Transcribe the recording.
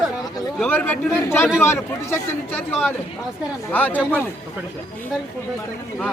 ఎవరు పెట్టిన ఇన్ఛార్జ్ కావాలి, food section incharge కావాలి. చెప్పండి.